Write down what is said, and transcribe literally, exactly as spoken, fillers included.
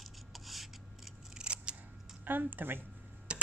and three.